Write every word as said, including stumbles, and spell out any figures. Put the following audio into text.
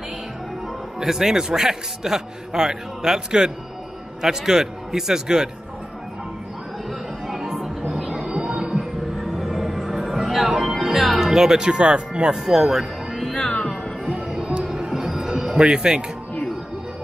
His name is Rex. All right, that's good. That's good. He says good. No, no. A little bit too far more forward. No. What do you think?